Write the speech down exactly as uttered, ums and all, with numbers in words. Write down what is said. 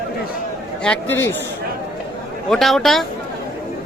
একত্রিশ। ওটা ওটা?